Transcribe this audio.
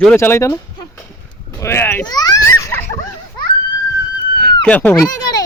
জোরে চালাই তাহলে। কেমন?